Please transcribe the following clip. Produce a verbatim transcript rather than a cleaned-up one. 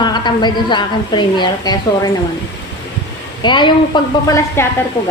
Makakatambay dun sa aking premiere, kaya sorry naman. Kaya yung pagpapalas chatter ko.